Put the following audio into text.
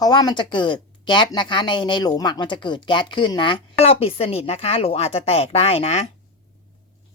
เพราะว่ามันจะเกิดแก๊สนะคะ ในโหลหมักมันจะเกิดแก๊สขึ้นนะ ถ้าเราปิดสนิทนะคะ โหลอาจจะแตกได้นะ